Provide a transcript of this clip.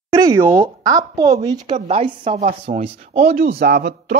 Criou a política das salvações, onde usava